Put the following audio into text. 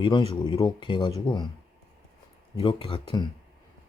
이런 식으로 이렇게 해가지고 이렇게 같은.